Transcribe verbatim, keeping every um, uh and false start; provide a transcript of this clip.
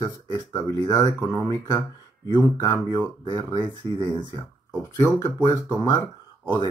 Estabilidad económica y un cambio de residencia. Opción que puedes tomar o de